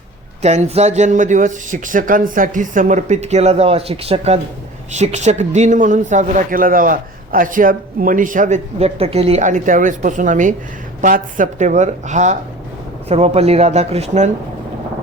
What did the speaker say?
त्यांचा जन्मदिवस शिक्षकांसाठी समर्पित केला जावा, शिक्षक दिन म्हणून साजरा केला जावा अशी मनीषा व्यक्त केली. आणि त्यावेळेसपासून आम्ही 5 सप्टेंबर हा सर्वपल्ली राधाकृष्णन.